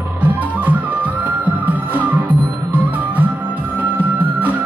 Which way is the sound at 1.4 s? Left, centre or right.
Centre.